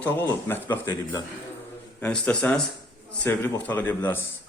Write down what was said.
Otaq olub, mətbəx də eləyiblər. Yəni istəsəniz çevirib otaq eləyə bilərsiniz.